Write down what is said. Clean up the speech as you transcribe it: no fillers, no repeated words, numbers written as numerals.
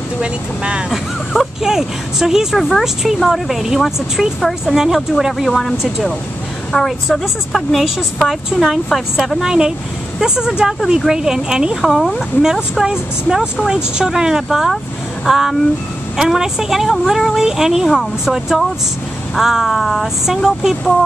Do any command. Okay, so he's reverse treat motivated. He wants a treat first and then he'll do whatever you want him to do. All right, so this is Pugnacious 529-5798. This is a dog who'll be great in any home, middle school age children and above. And when I say any home, literally any home. So adults, single people,